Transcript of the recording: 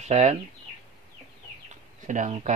Sedangkan